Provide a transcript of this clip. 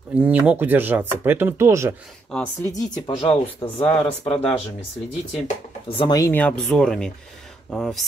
Не мог удержаться. Поэтому тоже следите, пожалуйста, за распродажами, следите за моими обзорами.